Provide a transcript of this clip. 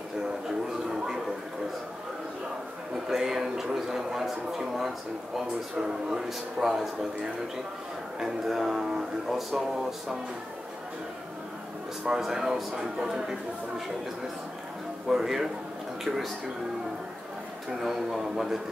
The Jerusalem people, because we play in Jerusalem once in a few months and always we're really surprised by the energy, and also some, as far as I know, some important people from the show business were here. I'm curious to know what they